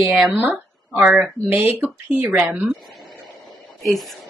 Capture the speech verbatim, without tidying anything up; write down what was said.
M or Megpirem is.